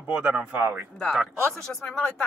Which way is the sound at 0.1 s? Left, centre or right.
Centre.